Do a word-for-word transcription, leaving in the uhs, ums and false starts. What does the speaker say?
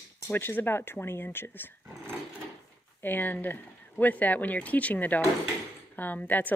which is about twenty inches. And with that, when you're teaching the dog, um, that's a